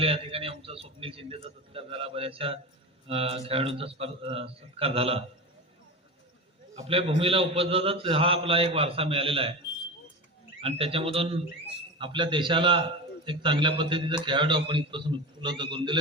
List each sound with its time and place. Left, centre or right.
0.0 s a man's voice: right
6.7 s a man's voice: right
10.6 s a man's voice: right